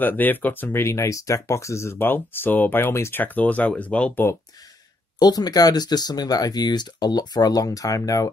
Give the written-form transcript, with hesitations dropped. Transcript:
That they've got some really nice deck boxes as well, so by all means check those out as well. But Ultimate Guard is just something that I've used a lot for a long time now.